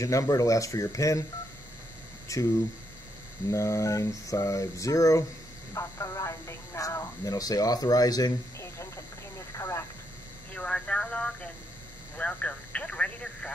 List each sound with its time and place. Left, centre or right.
0.0 s mantra: left
2.3 s mantra: left
5.8 s speech: left
8.5 s a sound: left
10.5 s radio: centre
12.2 s telephone: centre